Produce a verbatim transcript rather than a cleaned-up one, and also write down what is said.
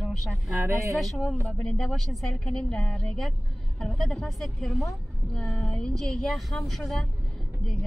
آره. از شما بیننده باشین، سیل کنین ریگک. البته در فصل ترما اینجا یخ هم شده دیگه.